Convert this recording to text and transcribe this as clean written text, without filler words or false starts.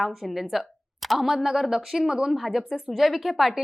राम शिंदेचं. अहमदनगर दक्षिणमधून भाजपचे सुजय विखे पाटील.